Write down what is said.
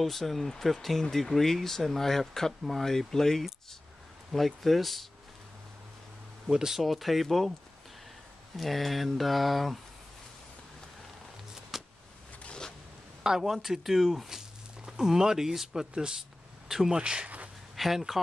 Chosen 15 degrees, and I have cut my blades like this with a saw table, and I want to do muddies, but there's too much hand.